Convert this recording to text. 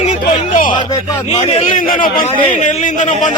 ನಿಂತ್ಕೊ ಹಿಂದೆ. ನೀನ್ ಎಲ್ಲಿಂದನೋ ಬಂದ್.